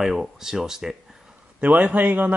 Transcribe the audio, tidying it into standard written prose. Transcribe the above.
を使用して。で、Wi-Fi がな